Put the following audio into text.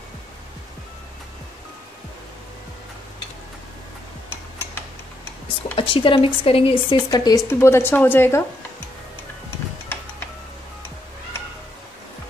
इसको अच्छी तरह मिक्स करेंगे, इससे इसका टेस्ट भी बहुत अच्छा हो जाएगा।